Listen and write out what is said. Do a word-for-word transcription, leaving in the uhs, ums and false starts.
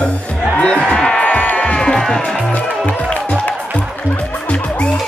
Yeah.